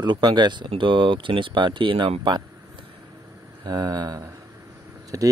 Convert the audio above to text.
Berlubang guys untuk jenis padi 64. Nah, jadi